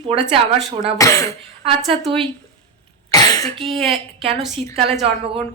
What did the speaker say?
পড়েছে আমার সোনা বলছে, আচ্ছা তুই হচ্ছে কি কেন শীতকালে জন্মগ্রহণ।